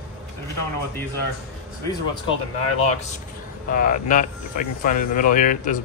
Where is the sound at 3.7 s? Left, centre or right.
Left.